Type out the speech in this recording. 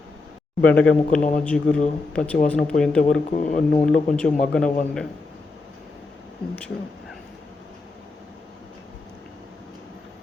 బెండకాయ ముక్కల్లో ఉన్న జిగురు పచ్చివాసన పోయేంత వరకు నూనెలో కొంచెం మగ్గనివ్వండి.